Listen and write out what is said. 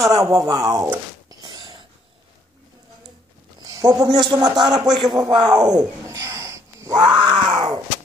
Χαρά ο Βαβάου. Πω πω μια στοματάρα που έχει ο Βαβάου. Wow.